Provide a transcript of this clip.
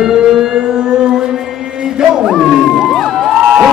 We go.